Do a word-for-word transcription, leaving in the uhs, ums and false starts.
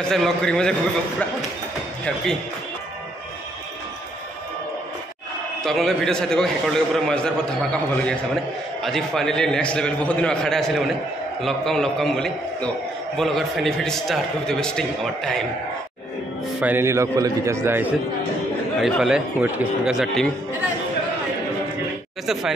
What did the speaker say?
Log কৰি মই যে খুবেই পূৰা হেপী। তো আপোনালোকে ভিডিঅ' চাই থাকক শেষৰলৈকে, পূৰা মজাদাৰ পৰা ধামাকা হ'বলগীয়া আছে। মানে আজি finally next level, বহুত দিনৰ আশাতে আছিলে মানে লগ পাম লগ পাম বুলি। তো ব'লক, finally video start কৰি wasting our time. Finally log পালে, বিকাশ দা আহিছে আৰু ইফালে ৱেইট বিকাশ দাৰ টীম।